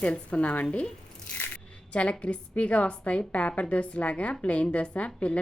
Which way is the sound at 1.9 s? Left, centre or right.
Left.